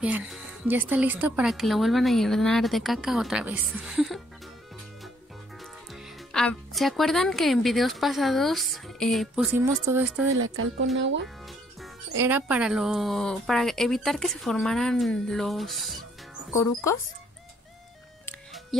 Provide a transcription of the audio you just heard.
Vean, ya está listo para que lo vuelvan a llenar de caca otra vez. ¿Se acuerdan que en videos pasados pusimos todo esto de la cal con agua? Era para evitar que se formaran los corucos. Y